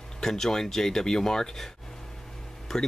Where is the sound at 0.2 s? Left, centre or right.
Centre.